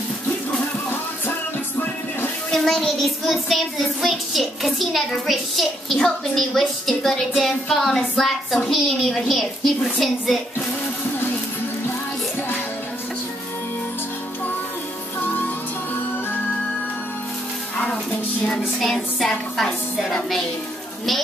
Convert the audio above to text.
He's gonna have a hard time explaining to Haley And Lenny these food stamps and this wig shit, cause he never risked shit. He hoped and he wished it, but it didn't fall in his lap, so he ain't even here. He pretends it. I don't think she understands the sacrifices that I made.